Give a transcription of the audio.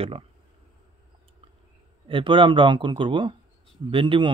গেল। এরপরে আমরা অঙ্কন করব বেন্ডিং।